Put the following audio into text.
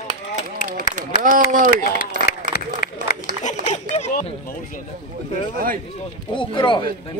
Bravo, mali! Ukro!